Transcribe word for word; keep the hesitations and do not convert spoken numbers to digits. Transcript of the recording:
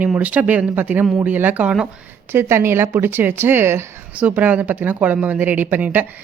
முடிச்சுட்டு அப்படியே வந்து பார்த்திங்கன்னா மூடியெல்லாம் காணும். சரி, தண்ணியெல்லாம் பிடிச்சி வச்சு சூப்பராக வந்து பார்த்திங்கன்னா குழம்பு வந்து ரெடி பண்ணிட்டேன்.